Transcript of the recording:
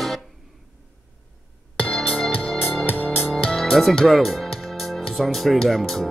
That's incredible. It sounds pretty damn cool.